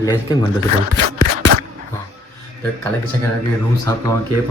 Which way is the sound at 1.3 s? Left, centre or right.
Right.